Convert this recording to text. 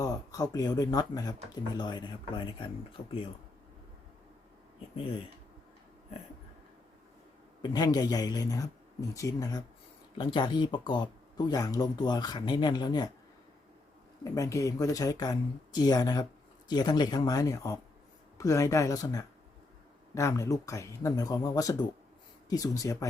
ก็เข้าเกลียวด้วยน็อตนะครับ จะมีรอยนะครับ รอยในการเข้าเกลียว เห็นไหมเอ่ย เป็นแท่งใหญ่ ๆ เลยนะครับหนึ่งชิ้นนะครับ หลังจากที่ประกอบทุกอย่างลงตัวขันให้แน่นแล้วเนี่ย แบรนด์ KM ก็จะใช้การเจียนะครับ เจียทั้งเหล็กทั้งไม้เนี่ยออกเพื่อให้ได้ลักษณะ ด้ามในรูปไข่ นั่นหมายความว่าวัสดุ ที่สูญเสียไป